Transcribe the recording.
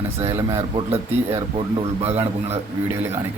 അങ്ങനെ സേലം എയർപോർട്ടിലെത്തി. എയർപോർട്ടിന്റെ ഉൾഭാഗമാണ് ഇപ്പോൾ നിങ്ങളെ വീഡിയോയിൽ കാണിക്കുന്നത്.